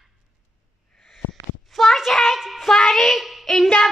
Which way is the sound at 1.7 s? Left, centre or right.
Centre.